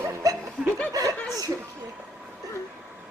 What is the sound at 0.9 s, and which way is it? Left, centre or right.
Speech, right.